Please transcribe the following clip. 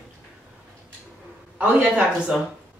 How yuh a talk to so?